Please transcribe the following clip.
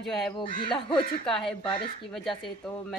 जो है वो गीला हो चुका है बारिश की वजह से। तो मैं।